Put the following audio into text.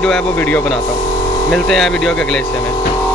जो है वो वीडियो बनाता हूँ। मिलते हैं वीडियो के अगले हिस्से में।